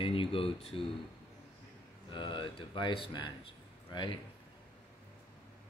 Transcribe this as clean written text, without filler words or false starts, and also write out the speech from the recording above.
Then you go to device manager, right?